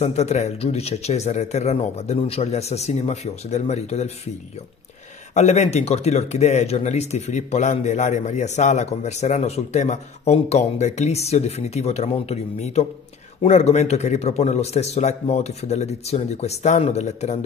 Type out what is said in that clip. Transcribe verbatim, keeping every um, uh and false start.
Sessantatré il giudice Cesare Terranova denunciò gli assassini mafiosi del marito e del figlio. Alle venti in Cortile Orchidea i giornalisti Filippo Landi e Ilaria Maria Sala converseranno sul tema Hong Kong, eclissi o definitivo tramonto di un mito, un argomento che ripropone lo stesso leitmotiv dell'edizione di quest'anno del Letterando.